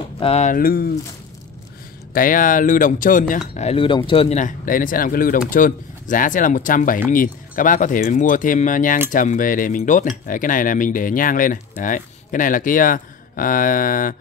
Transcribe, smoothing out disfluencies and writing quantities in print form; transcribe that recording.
Lư đồng trơn nhá. Đấy, lư đồng trơn như này. Đây nó sẽ là một cái lư đồng trơn. Giá sẽ là 170.000. Các bác có thể mua thêm nhang trầm về để mình đốt này. Đấy, cái này là mình để nhang lên này. Đấy, cái này là cái.